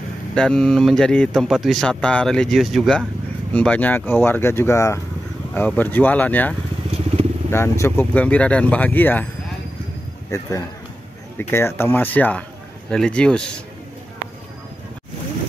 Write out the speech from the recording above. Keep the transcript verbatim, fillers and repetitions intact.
Dan menjadi tempat wisata religius juga. Banyak warga juga berjualan ya, dan cukup gembira dan bahagia. Itu. Di kayak tamasya religius.